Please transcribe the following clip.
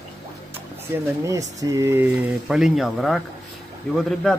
Все на месте, полинял рак. И вот, ребята,